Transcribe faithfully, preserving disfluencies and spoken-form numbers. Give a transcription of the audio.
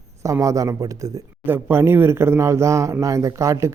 சமாதானப்படுத்துது. இந்த பணிவு இருக்கிறதுனால தான் நான் இந்த காட்டுக்கு.